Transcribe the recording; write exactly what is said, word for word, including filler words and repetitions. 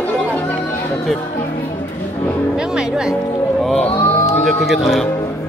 팁. แบงค์ใหม่ด้วย 어, 이제 그게 다야.